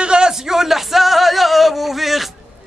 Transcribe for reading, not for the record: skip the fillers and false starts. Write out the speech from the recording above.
Ɣas yul leḥsab ufiɣ-t.